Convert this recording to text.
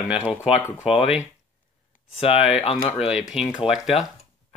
Metal, quite good quality. So I'm not really a pin collector.